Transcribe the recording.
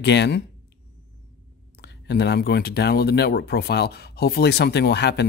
Again, and then I'm going to download the network profile. Hopefully something will happen.